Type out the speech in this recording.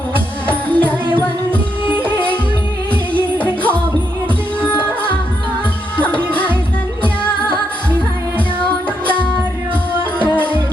ในวันนี้ ยินเสียงขอพี่จ้า คำที่ให้สัญญาไม่ให้น้องน้ำตาร่วง